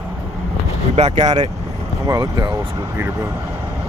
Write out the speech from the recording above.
We back at it. Oh wow, look at that old school Peterbilt.